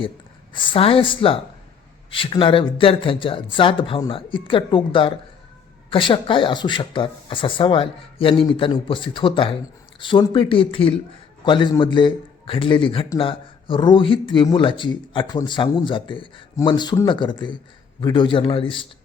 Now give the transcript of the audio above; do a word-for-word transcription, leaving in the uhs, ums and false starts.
सायन्सला शिकणाऱ्या विद्यार्थ्यांच्या जात भावना इतक्या टोकदार कशा काय असू शकतात, असा सवाल या निमित्ताने उपस्थित होत आहे. सोनपेठ येथील कॉलेजमधले घडलेली घटना रोहित वेमुलाची आठवण सांगून जाते, मन सुन्न करते. Video journalist.